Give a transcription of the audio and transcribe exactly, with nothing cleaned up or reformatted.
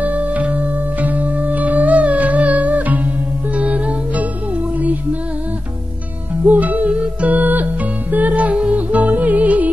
Terang mulihna ku henteu terang mulihna.